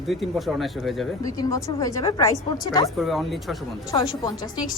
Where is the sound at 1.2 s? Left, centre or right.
Centre.